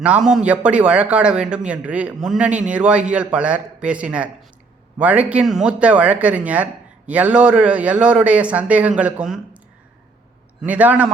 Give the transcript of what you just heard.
நாமும் எப்படி வழக்காட வேண்டும் என்று முன்னணி நிர்வாகிகள் பலர் பேசினர். வழக்கின் மூத்த வழக்கறிஞர் எல்லோருடைய சந்தேகங்களுக்கும் நிதானமாக.